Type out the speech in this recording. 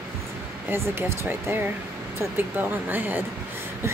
There's a gift right there. Put a big bow on my head.